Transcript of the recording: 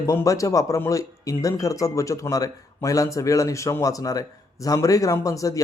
बंबाच्या वापरामुळे इंधन खर्चात बचत होणार आहे. महिलांचा वेळ आणि श्रम वाचणार आहे. झांबरे ग्रामपंचायत.